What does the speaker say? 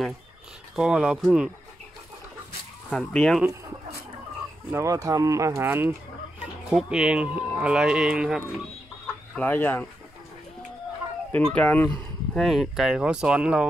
เพราะว่าเราเพิ่ง หัดเลี้ยง เราก็ทำอาหาร คลุกเองอะไรเองนะครับ หลายอย่าง เป็นการให้ไก่เขาสอนเรา